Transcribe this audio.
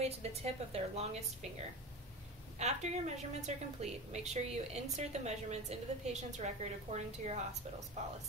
To the tip of their longest finger. After your measurements are complete, make sure you insert the measurements into the patient's record according to your hospital's policy.